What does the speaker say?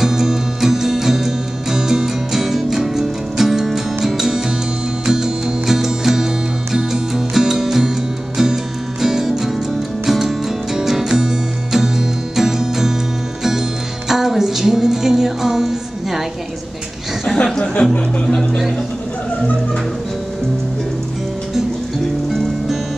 I was dreaming in your arms. No, I can't use a pick.